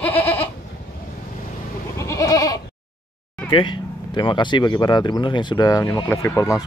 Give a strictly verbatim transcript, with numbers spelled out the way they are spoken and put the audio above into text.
Oke, terima kasih bagi para Tribunners yang sudah menyimak live report langsung.